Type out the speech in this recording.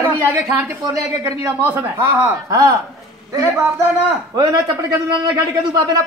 گرمی آ گئی، کھان چ پولے آ گئے، گرمی دا موسم ہے۔ ہاں، ہاں۔ ہاں۔ تیرے باپ دا ناں؟ اوئے نا چپڑ کدو نال گڈ کدو بابے نال۔